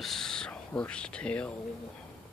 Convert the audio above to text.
Horsetail.